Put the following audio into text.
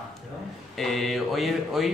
Hoy.